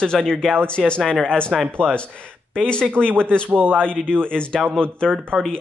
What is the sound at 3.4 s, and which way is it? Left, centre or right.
Speech, right.